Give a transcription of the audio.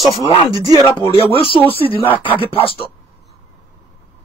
Of land di rapụrụ ya wee sow seed n'aka gị, pastor.